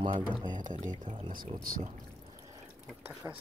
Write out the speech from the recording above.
Umaga pa yata dito, alas 8. Magtaka.